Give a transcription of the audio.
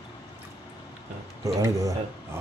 对，按呢就好。